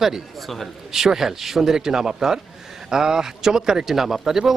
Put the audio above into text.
সোহেল। সোহেল, সুন্দর একটি নাম আপনার, চমৎকার একটি নাম আপনার। এবং